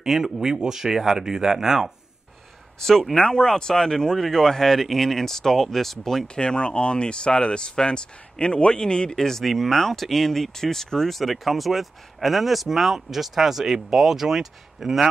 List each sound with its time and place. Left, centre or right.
0.0 s speech: centre
2.8 s speech: centre
3.3 s speech: centre
6.2 s speech: left
9.1 s speech: centre
11.1 s speech: centre